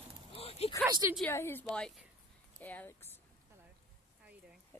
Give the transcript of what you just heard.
He crashed into his bike. Hey, Alex. Hello. How are you doing?